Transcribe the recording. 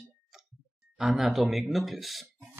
Anatomic nucleus.